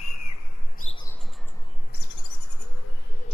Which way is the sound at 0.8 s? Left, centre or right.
Left.